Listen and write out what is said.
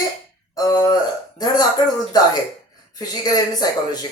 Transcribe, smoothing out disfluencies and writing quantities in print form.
धडधाकट वृद्ध आहेत, फिजिकली आणि सायकोलॉजिकली.